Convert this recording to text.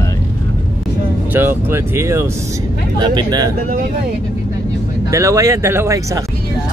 Chocolate Hills. Lapit na. Dalawa nga eh. Dalawa yan, dalawa exact.